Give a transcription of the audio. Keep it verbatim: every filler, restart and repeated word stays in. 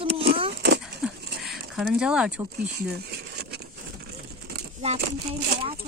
Ya. Karıncalar çok güçlü. Zaten karıncalar.